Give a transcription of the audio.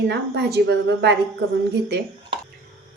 ना भाजीबरोबर बारीक करून घेते.